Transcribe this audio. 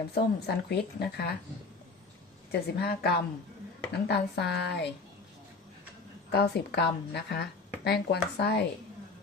น้ำส้มซันควิกนะคะ 75 กรัม น้ำตาลทราย 90 กรัมนะคะ แป้งกวนไส้